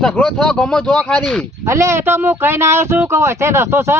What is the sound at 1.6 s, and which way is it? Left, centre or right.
Speech, right.